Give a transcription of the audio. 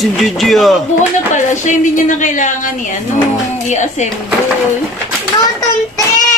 Yung Gigi ah. Buo na pala siya, hindi niya na kailangan i-assemble. No, tonte.